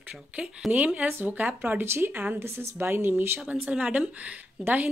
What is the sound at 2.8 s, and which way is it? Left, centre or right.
Speech, right.